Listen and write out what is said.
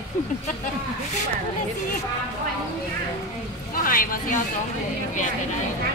บ่ให้บ่สิเอาสองถุงแปดไปได้